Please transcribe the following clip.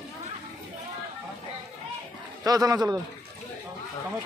ଚલો, ଚલો, ଚલો, ଚલો।